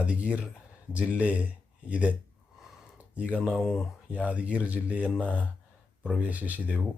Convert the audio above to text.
ಯಾದಗಿರಿ ಜಿಲ್ಲೆ ಇದೆ. ಈಗ ನಾವು ಯಾದಗಿರಿ ಜಿಲ್ಲೆಯನ್ನು ಪ್ರವೇಶಿಸಿದೆವು.